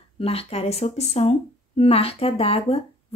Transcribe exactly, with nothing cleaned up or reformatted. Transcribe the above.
Marcar essa opção, marca d'água.